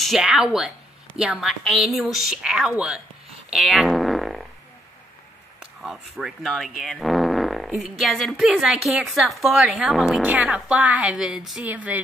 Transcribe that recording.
Shower. Yeah, my annual shower. And oh, frick, not again. Guys, it appears I can't stop farting. How about we count to 5 and see if it